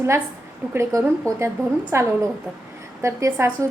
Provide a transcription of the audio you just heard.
तुकडे करून पोत्यात भरून चालवलं होतं. तर ते सासू.